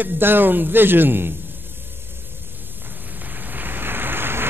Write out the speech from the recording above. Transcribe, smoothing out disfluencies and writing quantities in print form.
Down vision.